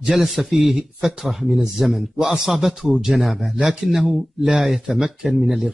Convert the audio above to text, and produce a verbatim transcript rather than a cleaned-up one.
جلس فيه فترة من الزمن وأصابته جنابة، لكنه لا يتمكن من.